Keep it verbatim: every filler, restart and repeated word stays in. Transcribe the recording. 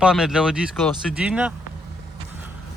Пам'ять для водійського сидіння.